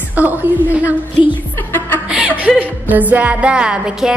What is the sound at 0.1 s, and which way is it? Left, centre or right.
Speech, right.